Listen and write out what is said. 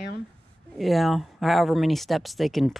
Yeah, however many steps they can